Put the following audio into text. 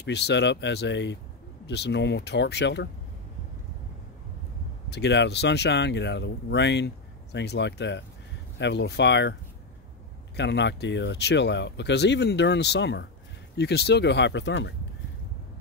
Be set up as just a normal tarp shelter to get out of the sunshine, get out of the rain, things like that. Have a little fire, kind of knock the chill out, because even during the summer, you can still go hypothermic.